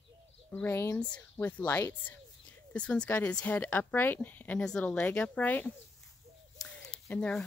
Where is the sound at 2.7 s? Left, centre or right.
Centre.